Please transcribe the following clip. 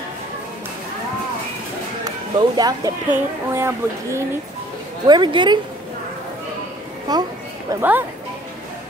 Rolled out the pink Lamborghini. Where we getting? Huh? Wait, what?